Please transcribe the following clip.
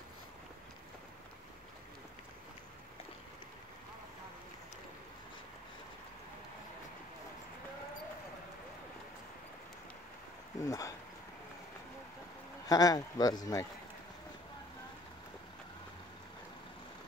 Na. Hát, bazd meg.